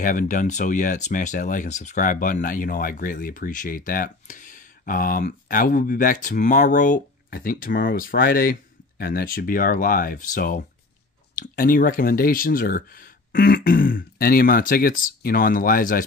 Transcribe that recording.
Haven't done so yet, smash that like and subscribe button. You know, I greatly appreciate that. I will be back tomorrow. I think tomorrow is Friday, and that should be our live. So any recommendations or any amount of tickets, you know, on the lives I